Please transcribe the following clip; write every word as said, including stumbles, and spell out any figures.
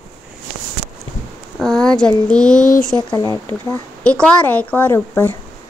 आ, जल्दी से कलेक्ट हो जा। एक और है, एक और ऊपर।